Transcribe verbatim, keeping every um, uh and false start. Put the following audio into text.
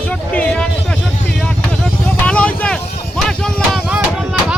তেষট্টি, এক তেষট্টি, এক তেষট্টি, ভালো হয়েছে, মাশাল্লাহ মাশাল্লাহ।